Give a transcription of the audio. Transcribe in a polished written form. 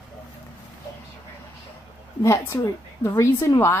That's the reason why.